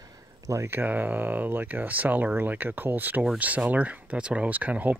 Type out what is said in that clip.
Like a cellar, like a cold storage cellar. That's what I was kind of hoping.